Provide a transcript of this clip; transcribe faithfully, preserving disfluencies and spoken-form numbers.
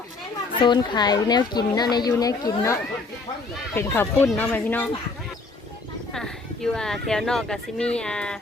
โซนขายแนวกินเนาะแนวอยู่แนวกินเนาะ เป็นข้าวปุ้นเนาะแม่พี่น้อง อ่ะอยู่อ่าแถวนอกก็สิมีอ่า